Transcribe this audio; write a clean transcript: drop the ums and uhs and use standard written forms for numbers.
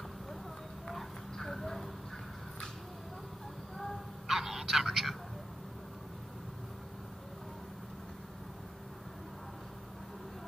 Normal temperature.